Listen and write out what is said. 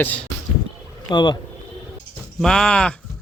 বাবা মা।